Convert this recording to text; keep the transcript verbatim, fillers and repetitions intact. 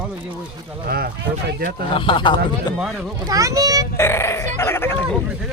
હા, ફોટા જ્યાં. મારે.